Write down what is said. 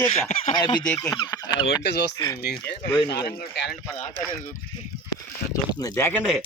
అభి దేఖేగా. ఒంటే చూస్తుంది మీకు. చూస్తుంది, దేకండి.